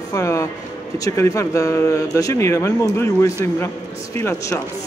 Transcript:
Che cerca di fare da cerniera, ma il mondo Juve sembra sfilacciarsi.